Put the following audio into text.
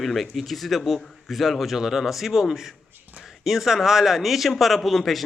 İkisi de bu güzel hocalara nasip olmuş. İnsan hala niçin para pulun peşinde?